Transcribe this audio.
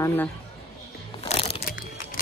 Ana.